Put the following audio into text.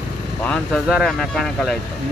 5000 है मैकेनिकल है तो।